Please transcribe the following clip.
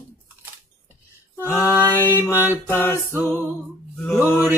Ay, mal paso, gloria.